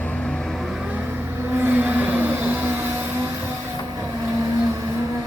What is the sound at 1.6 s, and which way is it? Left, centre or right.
Vehicle, right.